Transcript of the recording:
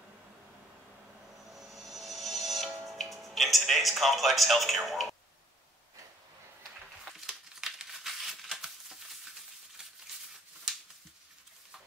In today's complex healthcare world.